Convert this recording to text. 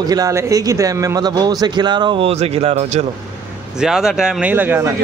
खिला ले एक ही टाइम में, मतलब वो उसे खिला रहा हो, वो उसे खिला रहा हो। चलो ज़्यादा टाइम नहीं लगाना।